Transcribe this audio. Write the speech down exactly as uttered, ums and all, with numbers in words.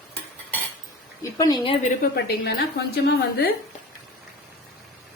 இப்போ நீங்க விருப்பப்பட்டீங்கன்னா கொஞ்சமா வந்து.